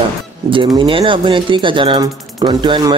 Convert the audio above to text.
Gemini अभिनेत्री का जन्म 21 मई।